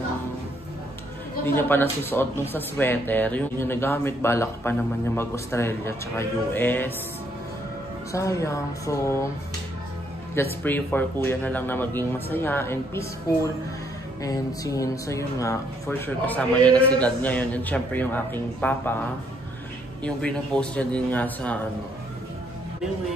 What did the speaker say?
Hindi niya pa nasusuot nung sa sweater. Yung niya nagamit, balak pa naman niya mag-Australia tsaka US. Sayang. So, let's pray for kuya na lang na maging masaya and peaceful. And since, ayun nga, for sure kasama niya na si God ngayon. And syempre yung aking papa, yung pinapost niya din nga sa ano. Anyway.